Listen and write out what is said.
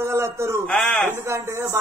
వస్తారు. ఎందుకంటే.